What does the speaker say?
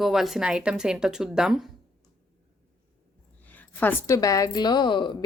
కోవాల్సిన items ఏంటో చూద్దాం. First బ్యాగ్లో.